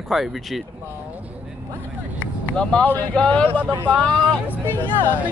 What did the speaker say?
Quite rigid. Lamau Regan, what the fuck?